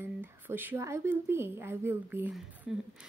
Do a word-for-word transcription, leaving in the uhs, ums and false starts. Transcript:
And for sure I will be, I will be.